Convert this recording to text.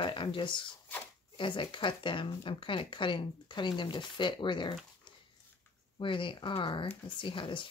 I'm just, as I cut them, I'm kind of cutting them to fit where they are. Let's see how this